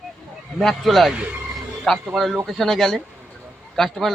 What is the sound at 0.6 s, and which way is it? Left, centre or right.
Speech, centre.